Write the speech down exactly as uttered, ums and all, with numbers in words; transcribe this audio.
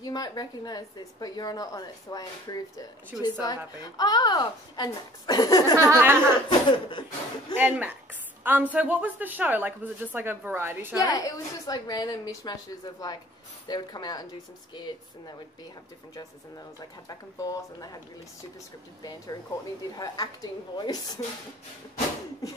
You might recognize this, but you're not on it, so I improved it. And she's She was so like, happy. Oh, and Max. And, and Max. Um, so what was the show? Like, was it just like a variety show? Yeah, it was just like random mishmashes of like, they would come out and do some skits, and they would be have different dresses, and there was like had back and forth, and they had really super scripted banter, and Courtney did her acting voice.